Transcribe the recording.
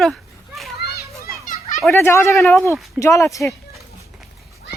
ওটা যাওয়া যাবে না বাবু, জল আছে।